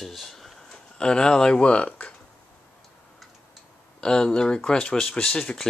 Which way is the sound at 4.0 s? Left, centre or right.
Centre.